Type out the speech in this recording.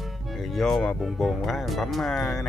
Rồi vô mà buồn buồn quá mình bấm cái này.